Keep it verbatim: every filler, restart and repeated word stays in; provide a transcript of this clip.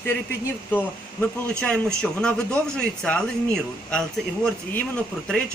чотири-п'ять днів, то ми получаємо, що вона видовжується, але в міру. Але це і говорить іменно про три.